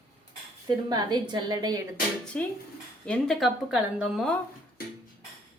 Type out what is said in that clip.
திரும்ப அதே ஜல்லடை எடுத்து வச்சு எந்த கப்பு கலந்தோமோ.